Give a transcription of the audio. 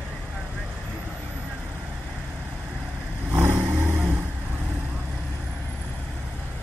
(no speech)